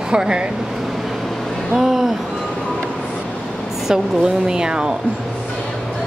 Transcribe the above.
Oh, it's so gloomy out.